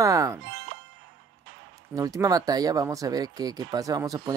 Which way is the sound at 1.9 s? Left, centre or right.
Centre.